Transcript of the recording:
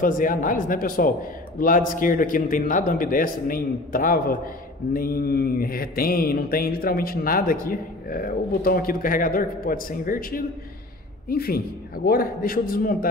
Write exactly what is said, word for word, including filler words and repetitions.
Fazer a análise, né, pessoal? Do lado esquerdo aqui não tem nada ambidestro, nem trava, nem retém, não tem literalmente nada aqui. É o botão aqui do carregador que pode ser invertido. Enfim, agora deixa eu desmontar.